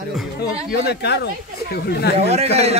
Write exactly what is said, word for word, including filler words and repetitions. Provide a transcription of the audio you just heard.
Se volvió del carro. Y ahora en